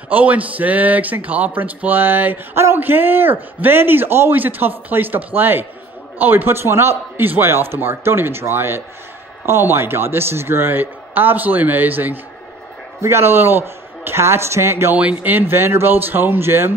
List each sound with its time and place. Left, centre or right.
0.1 s a man's voice: right
13.0 s a man's voice: right
15.0 s a man's voice: right
15.3 s a man's voice: right